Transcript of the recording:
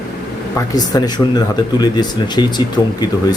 পাকিস্তানি সৈন্যের হাতে তুলে দিয়েছিলেন, সেই চিত্র অঙ্কিত হয়েছে।